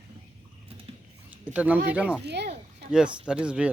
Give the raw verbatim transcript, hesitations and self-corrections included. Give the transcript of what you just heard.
এটার নাম কি জানো? Yes, that is real.